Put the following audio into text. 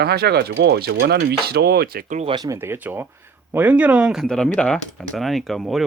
하셔가지고 이제 원하는 위치로 이제 끌고 가시면 되겠죠. 뭐 연결은 간단합니다. 간단하니까 뭐 어려.